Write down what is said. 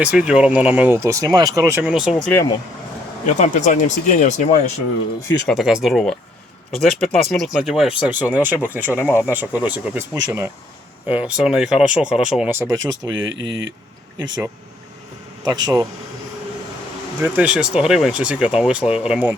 Есть видео ровно на минуту. Снимаешь, короче, минусову клемму. І там під заднім сидінням знімаєш, фішка така здорова. Ждеш 15 минут, надіваєш, все, все, не ошибок, нічого нема, одне, що колесико підспущене. Все в неї хорошо, хорошо вона себе чувствує і все. Так що 2100 гривень чи скільки там вийшло ремонт.